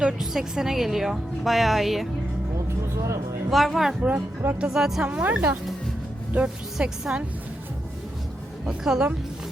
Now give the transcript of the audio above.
480'e geliyor. Bayağı iyi. Montumuz var ama ya. Var var. Burak'ta zaten var da. 480. Bakalım.